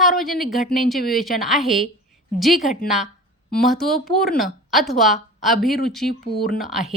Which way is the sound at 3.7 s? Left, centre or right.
Centre.